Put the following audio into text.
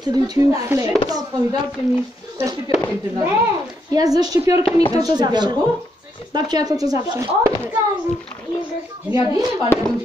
To do two flips. Szybko, pomidorkiem i ze szczypiorkiem tym razem. Ja ze szczypiorkiem i to co zawsze. Szczypiorku? Babcia, to co zawsze. Oskar jest Ja wiem, ale jakbym.